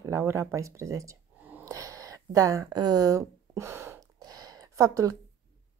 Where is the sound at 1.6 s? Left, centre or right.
Right.